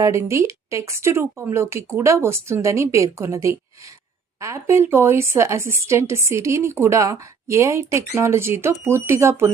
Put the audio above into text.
మాట్లాడింది టెక్స్ట్ రూపంలోకి కూడా వస్తుందని పేర్కొన్నది. Apple voice assistant సిరిని కూడా ఏఐ టెక్నాలజీతో పూర్తిగా.